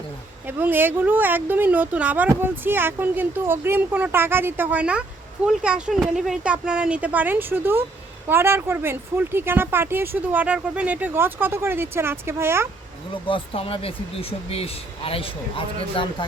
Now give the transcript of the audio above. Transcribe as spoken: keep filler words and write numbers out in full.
এবং এগুলো একদমই নতুন। আবারও বলছি, এখন কিন্তু অগ্রিম কোনো টাকা দিতে হয় না, full cash on ডেলিভারিতে আপনারা নিতে পারেন। শুধু অর্ডার করবেন, ফুল ঠিকানা পাঠিয়ে শুধু অর্ডার করবেন। এটা গজ কত করে দিচ্ছেন আজকে ভাইয়া? এগুলো গজ তো আমরা বেশি দুইশো বিশ, আড়াইশো, আজকের দাম থাকবে।